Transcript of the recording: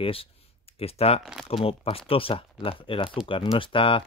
Que está como pastosa el azúcar, no está.